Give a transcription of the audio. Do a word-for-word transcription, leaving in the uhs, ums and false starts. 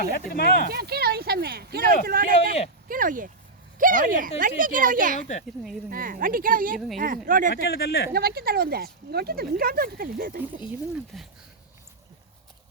ஏத்துட்டுமா? கீழே கீழே வை சாமி, கீழே வச்சு லோடு கீழே வை. கீழே வை, கீழே வை, வண்டி கீழே வை. இருங்க இருங்க. ஆ, வண்டி கீழே வை. இருங்க, இருங்க. ரோடு எடுத்து வைக்கல தள்ளு. இங்க வைக்க தள்ளு, வந்து இங்க வைக்க தள்ளு, இங்க வந்து வைக்க தள்ளு. இருங்க அத்தை.